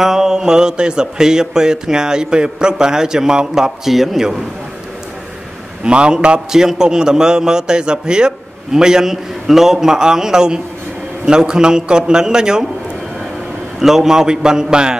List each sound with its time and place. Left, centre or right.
0.0 s speech: centre
5.9 s speech: centre
13.7 s speech: centre